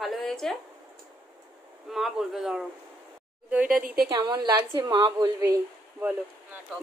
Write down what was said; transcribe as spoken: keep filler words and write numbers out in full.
ভালো হয়েছে, মা বলবে। ধরো দইটা দিতে কেমন লাগছে মা বলবে, বলো।